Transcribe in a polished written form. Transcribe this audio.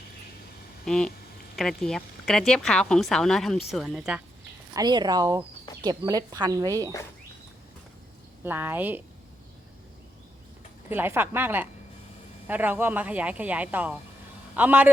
นี่กระเจี๊ยบกระเจี๊ยบขาวของสาวน้อยทำสวนนะจ๊ะ อันนี้เราเก็บเมล็ดพันธุ์ไว้ หลาย คือหลายฝักมากแหละ แล้วเราก็เอามาขยายขยายต่อ เอามา